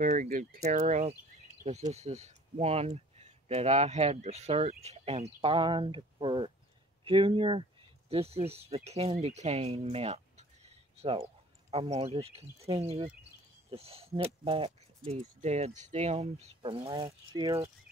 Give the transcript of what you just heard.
Very good care of, because this is one that I had to search and find for Junior. This is the Candycane mint. So I'm going to just continue to snip back these dead stems from last year.